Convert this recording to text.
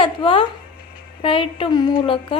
ಅಥವಾ ರೈಟ್ ಮೂಲಕ.